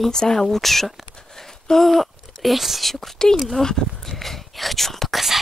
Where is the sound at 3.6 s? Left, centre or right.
Centre.